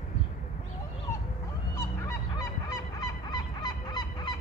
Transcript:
(no speech)